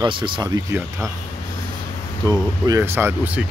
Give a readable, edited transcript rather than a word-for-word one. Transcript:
से शादी किया था, तो ये शायद उसी।